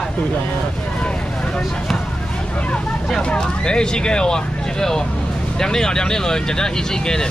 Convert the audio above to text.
哎，鱼翅鸡有啊，鱼翅鸡有啊，两两啊，两两啊，食只鱼翅鸡咧。